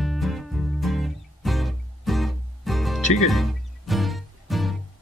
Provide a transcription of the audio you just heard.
ठीक है जी।